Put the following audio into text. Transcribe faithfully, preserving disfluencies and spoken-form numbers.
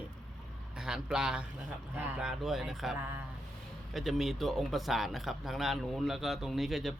อาหารปลานะครับ อาหารปลาด้วยนะครับ ให้ปลา ก็จะมีตัวองค์ปราสาทนะครับ ทางด้านนู้นแล้วก็ตรงนี้ก็จะ